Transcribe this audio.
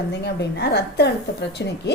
வந்தீங்க அப்படின்னா ரத்த அழுத்த பிரச்சனைக்கு.